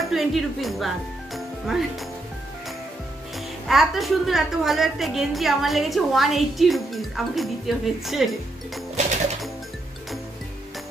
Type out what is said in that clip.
20 rupees বাদ। মানে এত সুন্দর এত ভালো একটা গেঞ্জি আমার লেগেছে 180 রুপিস, আমাকে দিতে হয়েছে।